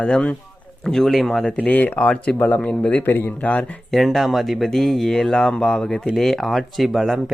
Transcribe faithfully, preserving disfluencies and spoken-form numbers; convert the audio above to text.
மாதம் ஜூலை மாதத்திலே ஆட்சி பலம் என்பது பெறுகின்றார். இரண்டாம் அதிபதி ஏழாம் பாவகத்திலே ஆட்சி பலம்.